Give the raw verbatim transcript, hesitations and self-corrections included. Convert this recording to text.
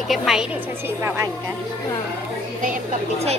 Cái máy để cho chị vào ảnh cái. Đây em cầm cái trên.